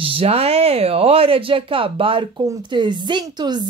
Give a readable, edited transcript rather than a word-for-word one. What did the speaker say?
Já é hora de acabar com 300